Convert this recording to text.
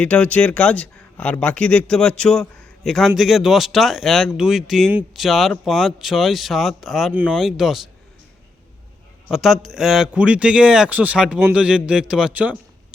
এটা হচ্ছে এর কাজ। আর বাকি দেখতে পাচ্ছ এখান থেকে 10টা, 1 2 3 4 5 6 7 8 9 10, অর্থাৎ 20 থেকে 160 পর্যন্ত যে দেখতে পাচ্ছ।